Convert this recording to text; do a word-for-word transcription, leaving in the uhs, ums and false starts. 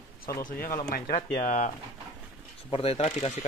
Solusinya kalau mencret ya Super Tetra dikasih.